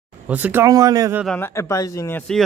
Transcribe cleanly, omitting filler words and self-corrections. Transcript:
我是刚刚列车长的110年10月。